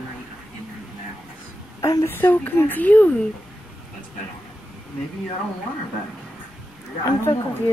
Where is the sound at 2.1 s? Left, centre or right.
Left.